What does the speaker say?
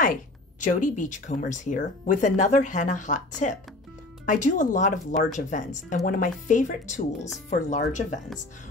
Hi, Jody Beachcombers here with another henna hot tip. I do a lot of large events, and one of my favorite tools for large events